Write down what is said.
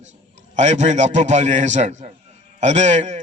అయిపోయింది, అప్పుల పాలు చేసేసాడు. అదే.